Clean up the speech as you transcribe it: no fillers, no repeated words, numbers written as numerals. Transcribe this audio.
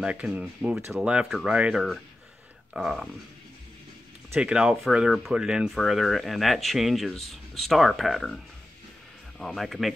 I can move it to the left or right, or take it out further, put it in further, and that changes the star pattern. I can make